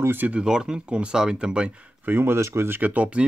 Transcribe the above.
Borussia de Dortmund. Como sabem também, foi uma das coisas que a Topps